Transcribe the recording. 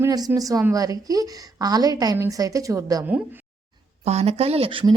నరసింహస్వామి వారికి ఆలయ టైమింగ్స్ అయితే చూద్దాము. పానకాల లక్ష్మీ.